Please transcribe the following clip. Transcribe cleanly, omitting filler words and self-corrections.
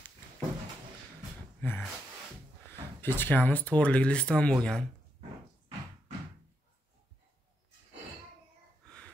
Pechkamiz to'rtlik listdan bo'lgan.